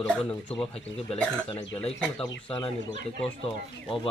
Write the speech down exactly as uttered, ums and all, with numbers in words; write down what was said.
Rogo nwng chuba phaikhe belai kheno chanai, belai kheno tabuk chanani rok tei kosto.